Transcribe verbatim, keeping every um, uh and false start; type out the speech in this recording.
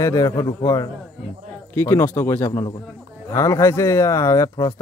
ডেৰশ দুশ আৰু। কি কি নষ্ট কৰিছে আপোনালোকৰ? ধান খাইছে, ইয়াত ফৰেষ্ট।